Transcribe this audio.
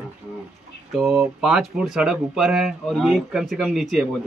तो 5 फुट सड़क ऊपर है और ये कम से कम नीचे है बहुत।